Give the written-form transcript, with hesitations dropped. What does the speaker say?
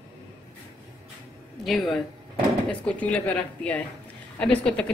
जी, इसको चूल्हे पर रख दिया है। अब इसको।